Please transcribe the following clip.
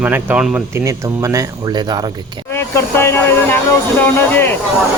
ಮನೆಗೆ ತೊಗೊಂಡು ಬಂದು ತಿನ್ನಿ, ತುಂಬಾ ಒಳ್ಳೆಯದು ಆರೋಗ್ಯಕ್ಕೆ. ಕಟ್ತಾ ಇದ್ದಾರೆ. ತಗೊಂಡೋಗಿ.